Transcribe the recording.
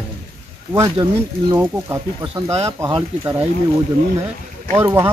वह ज़मीन इन लोगों को काफ़ी पसंद आया। पहाड़ की तराई में वो ज़मीन है और वहाँ।